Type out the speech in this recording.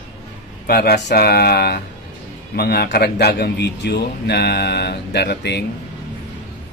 Para sa mga karagdagang video na darating.